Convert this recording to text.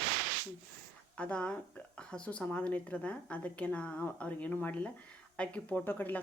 ಅದು ಹಸು ಸಮಾಧಾನ ಇತ್ರದ, ಅದಕ್ಕೆ ನಾ ಅವ್ರಿಗೇನು ಮಾಡಲಿಲ್ಲ. ಆಕಿ ಫೋಟೋ ಕಡಿಲಕ್ಕ.